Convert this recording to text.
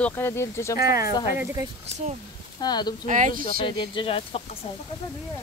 وقيله ديال الدجاجة مفقصه. وقيله ديك كيفقصوها. هادو بتوزوش وقيله ديال الدجاجة عاد تفقص.